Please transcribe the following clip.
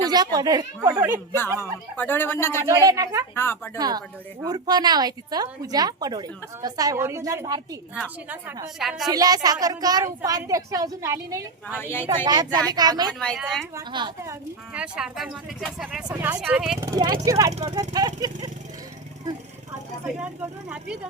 पूजा पडोळे. पडोळे. पडोळे म्हणणं. पडोळे ना का? हा, पडोळे, पडोळे. उर्फ नाव आहे तिचं पूजा पडोळे. कसं आहे ओरिजिनल भारती. शिला साखरकर उपाध्यक्ष अजून आली नाही. कुठं गायब झाली काय माहित? हा. ह्या शारदा मातेच्या सगळ्या सदस्य आहेत. याची वाट बघत आहे. सगळ्यांकडून हॅपी.